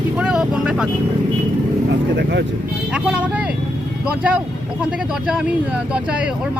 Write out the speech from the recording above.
কি করে ও বন্যায় পা দিল? আজকে দেখা হয়েছে? এখন আমাকে দরজা, ওখান থেকে দরজা, আমি দরজায় ওর।